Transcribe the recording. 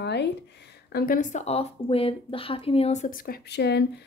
I'm going to start off with the Happy Meal subscription.